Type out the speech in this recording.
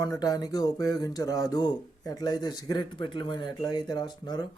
ఉండటానికి ఉపయోగించరాదు. ఎట్లయితే సిగరెట్ పెట్టెల మీద ఎట్లాగైతే రాస్తున్నారో.